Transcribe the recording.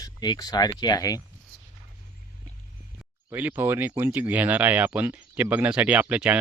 एकसारखी आहे. पहिली फवारणी कोणती घेणार आहे आपण ते बघण्यासाठी आपल्या चॅनल.